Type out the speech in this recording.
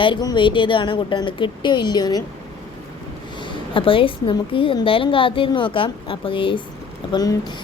എല്ലാവർക്കും വെയിറ്റ് ചെയ്ത് കാണാൻ കൂട്ടാണ്ട് കിട്ടിയോ ഇല്ലയോ എന്ന്. അപ്പോൾ ഗൈസ്, നമുക്ക് എന്തായാലും കാത്തിരുന്ന് നോക്കാം. അപ്പോൾ ഗൈസ്, അപ്പം.